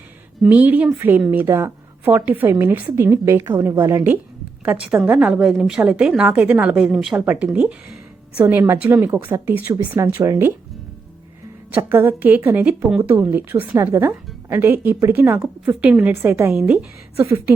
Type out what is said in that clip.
Medium flame మీద 45 minutes దీన్ని bake అవనివ్వాలండి. ఖచ్చితంగా 45 నిమిషాలు అయితే, నాకైతే 45 నిమిషాలు పట్టింది. సో నేను మధ్యలో మీకు ఒకసారి తీసి చూపిస్తున్నాను చూడండి. చక్కగా కేక్ అనేది పొంగుతూ ఉంది, చూస్తున్నారు కదా. అంటే ఇప్పటికి నాకు 15 మినిట్స్ అయితే అయింది. సో 15